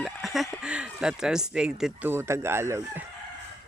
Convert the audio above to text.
Na translated to Tagalog.